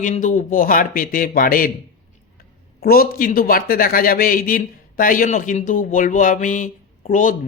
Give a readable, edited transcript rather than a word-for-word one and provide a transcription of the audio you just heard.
কিন্তু উপহার পেতে পারেন। ক্রোধ কিন্তু বাড়তে দেখা যাবে এই দিন, তাই জন্য কিন্তু বলবো আমি ক্রোধ।